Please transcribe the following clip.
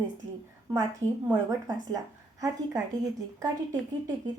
नेसली. माथी मळवट फासला. हाती काठी घेतली. काठी टेकीत टेकीत.